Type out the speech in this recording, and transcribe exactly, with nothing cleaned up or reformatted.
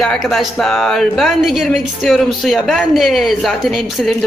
Arkadaşlar, ben de girmek istiyorum suya. Ben de zaten elbiselerim de.